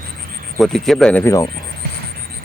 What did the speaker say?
กว่าที่เก็บได้นะพี่น้อง